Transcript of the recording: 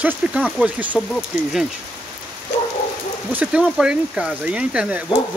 Deixa eu explicar uma coisa aqui sobre bloqueio, gente. Você tem um aparelho em casa e a internet...